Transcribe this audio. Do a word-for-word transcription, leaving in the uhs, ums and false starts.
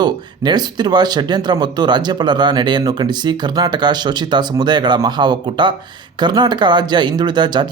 ನಡೆಸುತ್ತಿರುವ ಷಡ್ಯಂತ್ರ ಮತ್ತು ರಾಜ್ಯಪಾಲರ ನಡೆಯನ್ನು ಖಂಡಿಸಿ ಕರ್ನಾಟಕ ಶೋಷಿತ ಸಮುದಾಯಗಳ ಮಹಾ ಒಕ್ಕೂಟ, ಕರ್ನಾಟಕ ರಾಜ್ಯ ಹಿಂದುಳಿದ ಜಾತಿ.